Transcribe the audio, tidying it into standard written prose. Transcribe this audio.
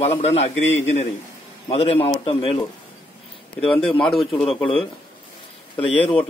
வளமுடன் agri engineering, Madurai மாவட்டம் மேலூர். இது வந்து மாடு வச்சு விடுற குழு. இதில் ஏர் ஓட்டு.